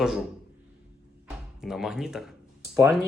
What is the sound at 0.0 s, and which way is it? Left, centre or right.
Speech, centre.